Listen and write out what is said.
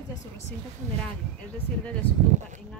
Desde su recinto funerario, es decir, desde su tumba en